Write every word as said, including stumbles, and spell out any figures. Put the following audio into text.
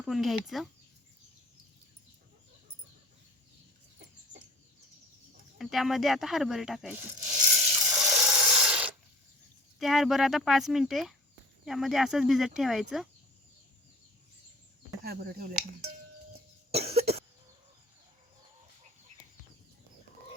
टाकून घ्यायचं आणि त्यामध्ये आता हरभरे टाकायचं. ते हरभरा आता पाच मिनटे यामध्ये असंच भिजत ठेवायचं. हरभरा ठेवले.